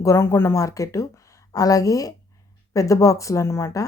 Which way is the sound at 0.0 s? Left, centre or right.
Left.